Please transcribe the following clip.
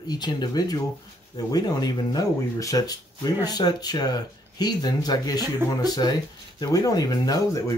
Each individual that we don't even know we were such heathens, I guess you'd want to say, that we don't even know that we